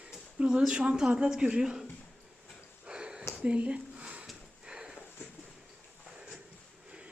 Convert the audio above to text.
Buraları şu an tadilat görüyor. Belli.